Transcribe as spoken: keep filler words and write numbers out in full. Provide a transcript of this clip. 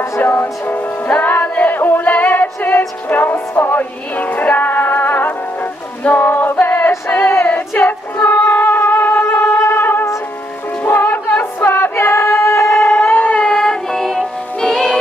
Wziąć, rany uleczyć krwią swoich ran, nowe życie tchnąć. Błogosławieni.